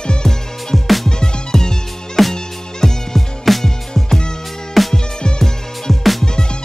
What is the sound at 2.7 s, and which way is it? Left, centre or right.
Music, centre.